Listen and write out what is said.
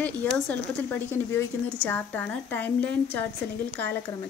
Years എളുപ്പത്തിൽ പഠിക്കാൻ ഉപയോഗിക്കുന്ന ഒരു ചാർട്ടാണ് time line charts അല്ലെങ്കിൽ കാലക്രമ.